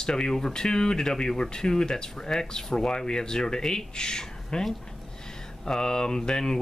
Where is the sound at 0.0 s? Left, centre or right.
Centre.